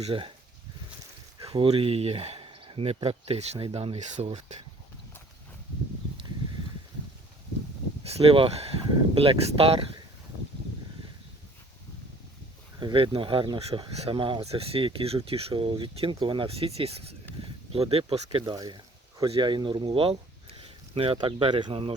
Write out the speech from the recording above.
Вже хворіє, непрактичний даний сорт. Слива Black Star. Видно гарно, що сама оце всі, які жовтішого відтінку, вона всі ці плоди поскидає. Хоч я і нормував, але я так бережно.